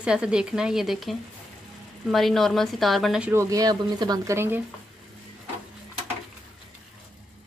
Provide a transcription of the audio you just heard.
ऐसे देखना है। ये देखें हमारी नॉर्मल सी तार बनना शुरू हो गई है। अब हम इसे बंद करेंगे।